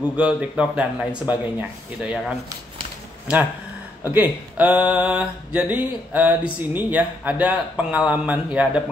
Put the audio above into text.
Google, TikTok dan lain sebagainya gitu ya kan. Nah, oke, jadi di sini ya ada pengalaman